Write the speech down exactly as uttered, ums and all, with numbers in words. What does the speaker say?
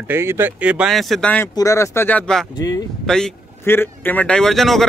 ई त ए बाएं से दाएं पूरा रास्ता जात बा। जी। त ई फिर एमे डाइवर्जन वगैरह।